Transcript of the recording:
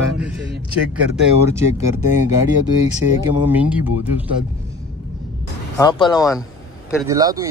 Check करते हैं और चेक करते हैं। गाड़ियाँ तो एक से एक है, मगर महंगी बहुत है उस्ताद। हाँ पहलवान, फिर दिला दूँ।